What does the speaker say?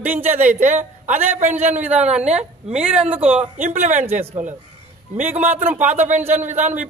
వడ్డించేదైతే అదే పెన్షన్ విధానాన్ని మీరెందుకు ఇంప్లిమెంట్ చేసుకోలేదు? మీకు మాత్రం పాత పెన్షన్ విధానం.